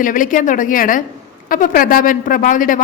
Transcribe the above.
നിലവിളിക്കാൻ തുടങ്ങിയാണ്. അപ്പൊ പ്രതാപൻ പ്രഭാവതിയുടെ